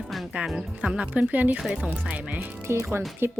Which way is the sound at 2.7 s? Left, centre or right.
Right.